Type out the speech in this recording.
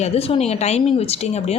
So நீங்கள் timing வச்சிட்டிங்க அப்படின்னா.